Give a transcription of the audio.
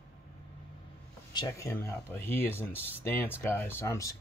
Check him out, but he is in stance, guys.